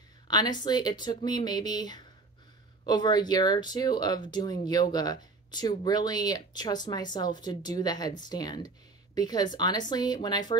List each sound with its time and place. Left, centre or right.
0.3 s speech: centre